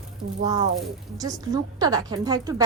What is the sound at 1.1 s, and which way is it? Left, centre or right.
A woman's voice, centre.